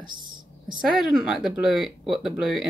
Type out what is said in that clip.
I say I didn't like the blue, what the blue